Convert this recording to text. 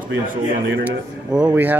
Being sold on the internet? Well, we have.